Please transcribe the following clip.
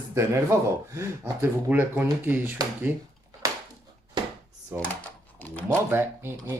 Zdenerwował. A te w ogóle koniki i świnki są gumowe.